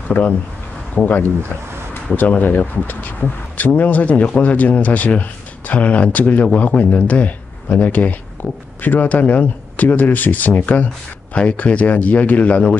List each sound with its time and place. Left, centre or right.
0.2 s speech: left